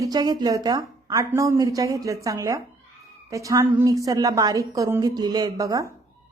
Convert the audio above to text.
मिरच्या घेतल्या होत्या, 8-9 मिरच्या घेतल्यात चांगल्या, त्या छान मिक्सरला बारीक करून घेतलेल्या आहेत बघा.